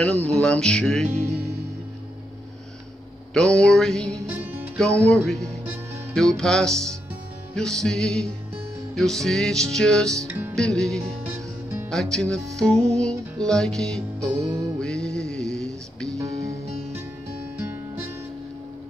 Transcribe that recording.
And the lampshade. Don't worry, don't worry, it'll pass, you'll see it's just Billy acting a fool like he always be.